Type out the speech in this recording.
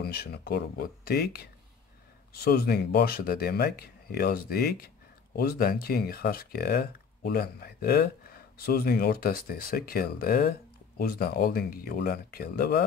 Ko'rinishini ko'rib o'tdik. So'zning boshida demak yozdik, o'zidan keyingi harfga ulanmaydi. So'zning o'rtasida esa keldi, o'zidan oldingiga ulanib keldi va.